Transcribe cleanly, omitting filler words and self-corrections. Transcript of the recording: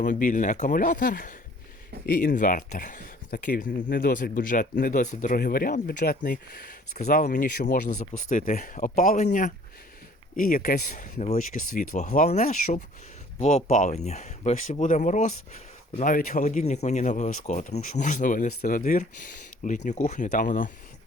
Мобільний акумулятор і інвертор. Такий не досить дорогий варіант бюджетний. Сказали мені, що можна запустити опалення і якесь невеличке світло. Головне, щоб було опалення. Бо якщо буде мороз, то навіть холодильник мені не обов'язково, тому що можна винести на двір, в літню кухню, і там воно.